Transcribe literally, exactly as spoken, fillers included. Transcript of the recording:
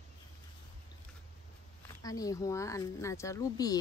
อันนี้หัวอันน่าจะรูบี้